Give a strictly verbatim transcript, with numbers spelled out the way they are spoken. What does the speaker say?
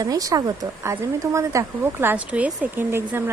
জানাই স্বাগত। আজ আমি তোমাদের দেখাবো ক্লাস টু এর সেকেন্ড এক্সাম।